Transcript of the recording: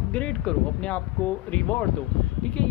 Upgrade करो, अपने आप को रिवॉर्ड दो, ठीक है।